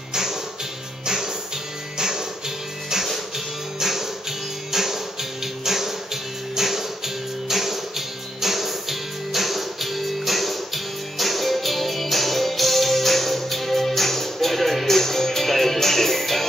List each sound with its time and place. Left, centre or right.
0.1 s music: centre
5.7 s music: centre